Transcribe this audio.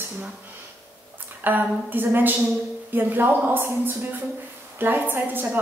Diese Menschen ihren Glauben ausleben zu dürfen, gleichzeitig aber